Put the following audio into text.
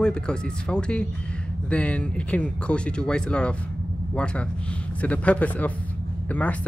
Because it's faulty, then it can cause you to waste a lot of water. So the purpose of the master